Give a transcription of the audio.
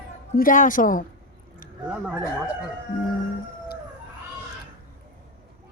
কুড়ি টাকা সব। না হলে মাছ। হুম।